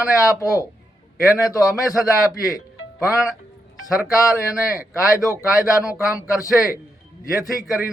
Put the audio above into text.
આપો, એને તો અમે સજા આપીએ, પણ સરકાર એને કાયદો કાયદાનું કામ કરશે, જેથી કરીને.